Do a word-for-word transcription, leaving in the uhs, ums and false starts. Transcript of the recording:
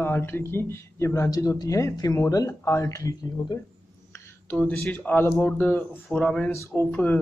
Artery की, ये branches होती है फिमोरल आर्टरी की। ओके, तो this is all about the foramens of.